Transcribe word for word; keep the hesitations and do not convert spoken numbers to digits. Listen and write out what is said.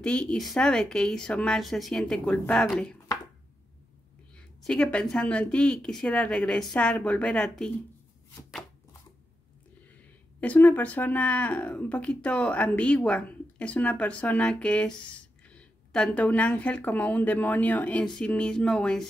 Ti y sabe que hizo mal, se siente culpable. Sigue pensando en ti y quisiera regresar, volver a ti. Es una persona un poquito ambigua, es una persona que es tanto un ángel como un demonio en sí mismo o en